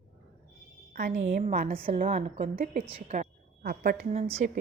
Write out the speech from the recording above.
అని మనసులో అనుకుంది పిచ్చుక. అప్పటి నుంచి.